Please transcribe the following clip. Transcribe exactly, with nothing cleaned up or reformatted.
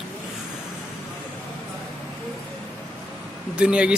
दुनिया की।